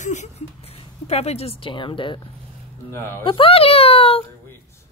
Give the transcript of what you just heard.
You probably just jammed it. No. Apollo! 3 weeks.